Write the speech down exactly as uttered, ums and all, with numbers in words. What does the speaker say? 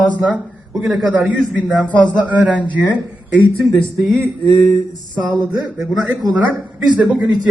Fazla, bugüne kadar yüz binden fazla öğrenciye eğitim desteği e, sağladı ve buna ek olarak biz de bugün ihtiyaç